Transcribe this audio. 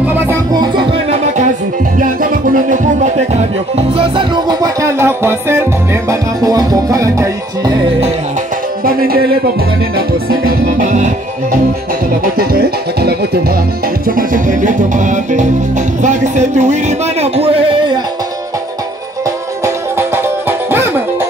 Abasankunzu kwena makazu, yanga makulu ni kubateka bio. Zoza nungu kwa tala kwa sel, lemba nambo wa kokala taichi. Bamindele babukane na koseka mama. Akala mutu kwe, akala mutu kwa, nchoma chimwende to mame. Vakise tuwiri mana bweya. Mama!